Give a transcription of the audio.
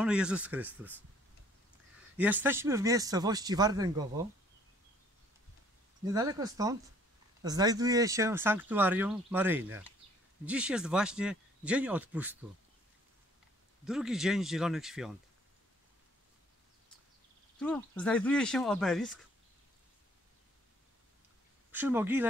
Jezus Chrystus. Jesteśmy w miejscowości Wardęgowo. Niedaleko stąd znajduje się sanktuarium maryjne. Dziś jest właśnie dzień odpustu. Drugi dzień Zielonych Świąt. Tu znajduje się obelisk przy mogile.